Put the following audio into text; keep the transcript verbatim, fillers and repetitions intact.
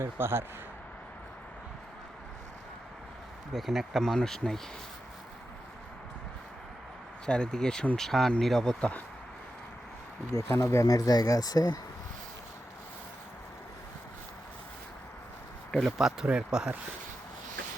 পাহাড়, এখানে একটা মানুষ নাই, চারিদিকে শুনশান নীরবতা। যেখানে ব্যায়ামের জায়গা আছে। এটা হলো পাথরের পাহাড়।